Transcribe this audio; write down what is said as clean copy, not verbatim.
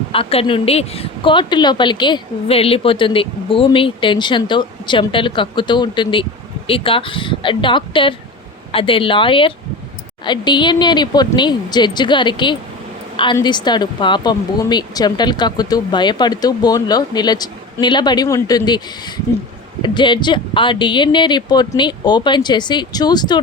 అక్కడి నుండి కోర్టు లోపలికి వెళ్ళిపోతుంది. భూమి టెన్షన్తో చెమటలు కక్కుతూ ఉంటుంది. ఇక డాక్టర్ అదే లాయర్ డిఎన్ఏ రిపోర్ట్ని జడ్జి గారికి అందిస్తాడు. పాపం భూమి చెమటలు కక్కుతూ భయపడుతూ బోన్లో నిలబడి ఉంటుంది. జడ్జ్ ఆ డిఎన్ఏ రిపోర్ట్ని ఓపెన్ చేసి చూస్తూ.